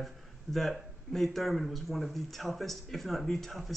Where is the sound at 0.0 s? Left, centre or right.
Centre.